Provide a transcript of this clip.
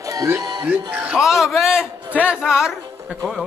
Ave Cezar!